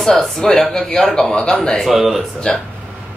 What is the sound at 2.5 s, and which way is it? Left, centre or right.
Speech, centre.